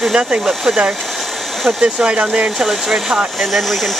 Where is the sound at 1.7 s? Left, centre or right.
Centre.